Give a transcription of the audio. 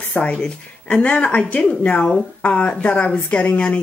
Excited. And then I didn't know that I was getting any.